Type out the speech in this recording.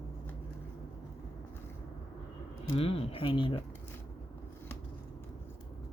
ให้นี่ด้วย